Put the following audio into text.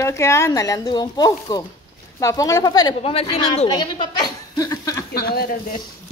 Creo que Ana le anduvo un poco. Va, ponga los papeles, pues vamos a ver quién anduvo. Traiga mi papel. Quiero ver el de.